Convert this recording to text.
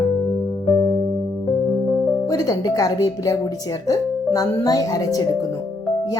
ഒരു തണ്ട് കറിവേപ്പില കൂടി ചേർത്ത് നന്നായി അരച്ചെടുക്കുന്നു. ഈ